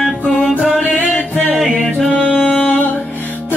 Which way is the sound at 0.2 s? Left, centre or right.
Left.